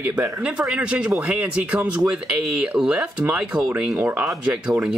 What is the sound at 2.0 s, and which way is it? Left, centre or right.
Speech, centre.